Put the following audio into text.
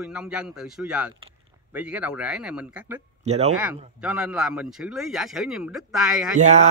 Nông dân từ xưa giờ, bởi vì cái đầu rễ này mình cắt đứt. Dạ đúng. Cho nên là mình xử lý giả sử như mình đứt tay hay gì đó.